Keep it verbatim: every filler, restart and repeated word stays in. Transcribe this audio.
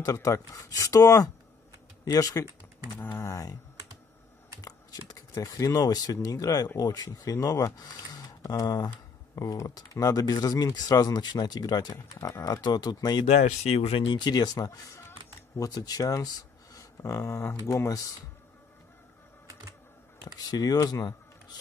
Так, что? Я ж... Ай. Что-то как-то я хреново сегодня играю, очень хреново. А, вот. Надо без разминки сразу начинать играть, а, а то тут наедаешься и уже неинтересно. What's a chance? А, Гомес. Так, серьезно?